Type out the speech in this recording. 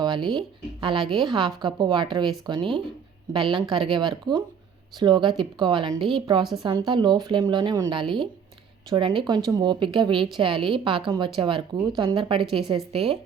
అలాగే half cup water వేసుకొని బెల్లం కరిగే వరకు స్లోగా తిప్పుకోవాలండి. ఈ ప్రాసెస్ అంతా లో ఫ్లేమ్లోనే ఉండాలి. చూడండి, కొంచెం ఓపికగా వెయిట్ చేయాలి పాకం వచ్చే వరకు. తొందరపడి చేసేస్తే.